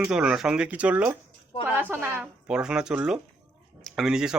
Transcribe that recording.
কিন্তু হলো না, সঙ্গে কি চললো? পড়াশোনা। পড়াশোনা চললো। আমি নিজে সব।